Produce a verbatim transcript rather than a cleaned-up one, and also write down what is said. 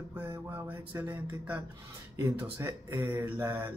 Puede, wow, es excelente y tal. Y entonces eh, la,